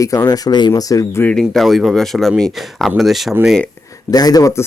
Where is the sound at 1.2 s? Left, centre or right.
Left.